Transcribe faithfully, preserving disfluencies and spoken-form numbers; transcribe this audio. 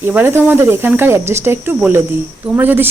এবারে তোমাদের এখানকার অ্যাড্রেসটা একটু বলে দিই। তোমরা যদি।